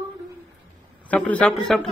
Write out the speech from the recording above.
சாப்பிட்ரு சாப்பிட்ரு சாப்பிட்ரு.